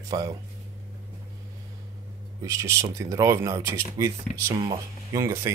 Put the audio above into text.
Fail. It's just something that I've noticed with some of my younger